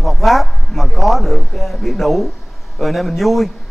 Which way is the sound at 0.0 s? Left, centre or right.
Centre.